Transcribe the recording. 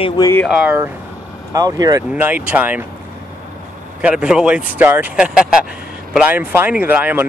We are out here at nighttime. Got a bit of a late start, but I am finding that I am a